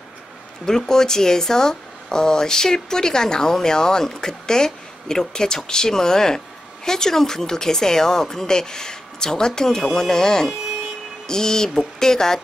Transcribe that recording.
물꽂이에서 실뿌리가 나오면 그때 이렇게 적심을 해주는 분도 계세요. 근데 저 같은 경우는 이 목대가